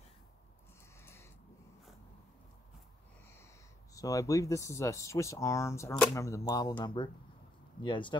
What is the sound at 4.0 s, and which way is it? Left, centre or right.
Speech, centre.